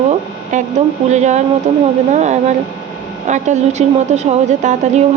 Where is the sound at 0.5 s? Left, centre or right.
Right.